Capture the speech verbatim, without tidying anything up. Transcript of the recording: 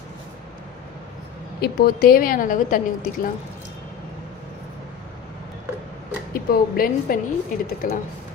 இப்போது தேவையான அளவு தண்ணி ஊற்றிக்கலாம். இப்போது பிளெண்ட் பண்ணி எடுத்துக்கலாம்.